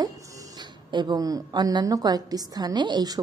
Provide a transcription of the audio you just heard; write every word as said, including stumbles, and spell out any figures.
এবং অন্যান্য কয়েকটি স্থানে এই।